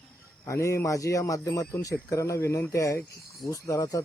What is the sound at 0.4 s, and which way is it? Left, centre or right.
Speech, left.